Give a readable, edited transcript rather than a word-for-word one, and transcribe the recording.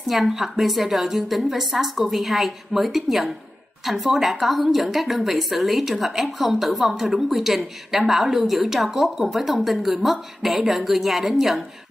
Nhanh hoặc PCR dương tính với SARS-CoV-2 mới tiếp nhận. Thành phố đã có hướng dẫn các đơn vị xử lý trường hợp F0 tử vong theo đúng quy trình, đảm bảo lưu giữ tro cốt cùng với thông tin người mất để đợi người nhà đến nhận.